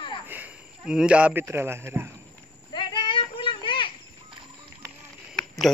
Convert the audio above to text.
Ndak abit lah. Dek, Dek, ayo pulang, Dek.